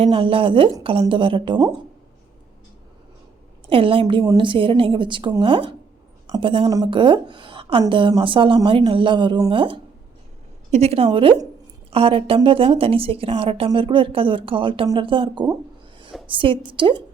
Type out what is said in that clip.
நல்லா அது கலந்து வரட்டும். எல்லாம் இப்படி ஒன்று சேர நீங்கள் வச்சுக்கோங்க. அப்போ தாங்க நமக்கு அந்த மசாலா மாதிரி நல்லா வருங்க. இதுக்கு நான் ஒரு அரை டம்ளர் தாங்க தண்ணி சேர்க்குறேன். அரை டம்ளர் கூட இருக்காது, ஒரு கால் டம்ளர் தான் இருக்கும். சேர்த்துட்டு.